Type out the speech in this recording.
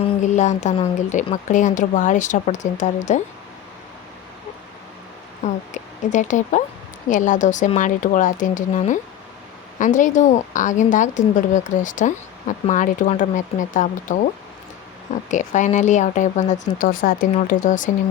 ತಿನ್ನೋಂಗಿಲ್ಲ ಅಂತ ಅನ್ನೋಂಗಿಲ್ಲ ರೀ. ಮಕ್ಳಿಗಂತೂ ಭಾಳ ಇಷ್ಟಪಟ್ಟು ತಿಂತಾರೆ ಇದು. ಓಕೆ, ಇದೇ ಟೈಪ ಎಲ್ಲ ದೋಸೆ ಮಾಡಿ ಇಟ್ಕೊಳತ್ತೀನಿ ರೀ ನಾನು. ಅಂದರೆ ಇದು ಆಗಿಂದಾಗ ತಿಂದ್ಬಿಡ್ಬೇಕು ರೀ ಅಷ್ಟೆ, ಮತ್ತು ಮಾಡಿ ಇಟ್ಕೊಂಡ್ರೆ ಮೆತ್ತ ಮೆತ್ತ ಆಗ್ಬಿಡ್ತಾವೆ. ಓಕೆ, ಫೈನಲಿ ಯಾವ ಟೈಪ್ ಬಂದೈತೆ ಅಂತ ತೋರ್ಸಾತೀನಿ ನೋಡಿರಿ ದೋಸೆ ನಿಮ್ಗೆ.